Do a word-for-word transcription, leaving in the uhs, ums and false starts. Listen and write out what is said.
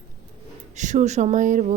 সুসময়ের।